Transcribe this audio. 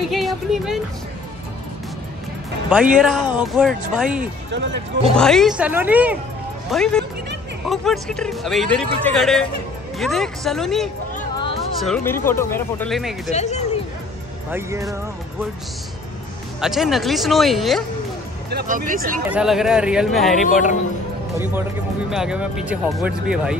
ये अपनी बेंच। भाई ये रहा हॉगवर्ट्स भाई। चलो let's go. ओ भाई सलोनी भाई हॉगवर्ट्स की ट्रिप। अबे इधर ही पीछे खड़े, ये देख सलोनी। चलो मेरा फोटो लेना है किधर। भाई ये रहा हॉगवर्ट्स। अच्छा नकली स्नो है ये। ऐसा लग रहा है रियल में हैरी पॉटर की मूवी में आगे मैं पीछे हॉगवर्ट्स भी है भाई।